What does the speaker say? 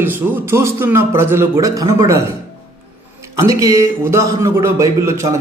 తెలుసు, చూస్తున్న ప్రజలు కూడా కనబడాలి. అందుకే ఉదాహరణ కూడా బైబిల్లో చాలా.